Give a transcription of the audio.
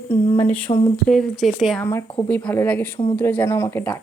মানে সমুদ্রের যেতে আমার খুবই ভালো লাগে, সমুদ্র যেন আমাকে ডাকে।